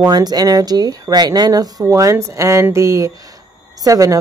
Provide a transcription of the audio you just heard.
Wands energy, right? Nine of Wands and the Seven of